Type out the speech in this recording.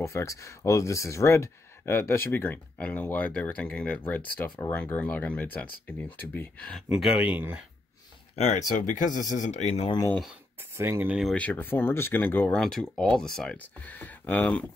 Effects. Although this is red, that should be green. I don't know why they were thinking that red stuff around Gurren Lagann made sense. It needs to be green. Alright, so because this isn't a normal thing in any way, shape, or form, we're just going to go around to all the sides.